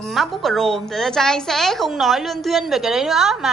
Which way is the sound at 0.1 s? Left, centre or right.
Centre.